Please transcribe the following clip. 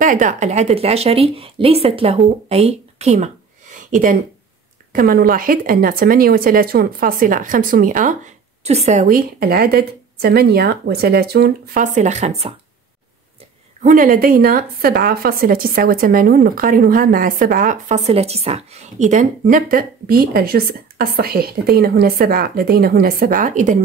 بعد العدد العشري ليست له أي قيمة. إذا كما نلاحظ أن 38.500 تساوي العدد 38.5. هنا لدينا 7.89 نقارنها مع 7.9. إذا نبدأ بالجزء الصحيح. لدينا هنا 7، لدينا هنا 7، إذا.